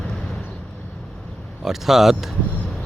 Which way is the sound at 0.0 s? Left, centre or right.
Centre.